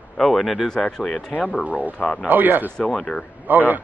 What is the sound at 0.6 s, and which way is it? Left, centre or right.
Speech, centre.